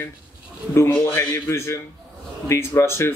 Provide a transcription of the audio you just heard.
Do more heavy abrasion. These brushes.